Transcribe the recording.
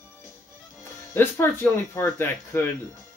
This part's the only part that could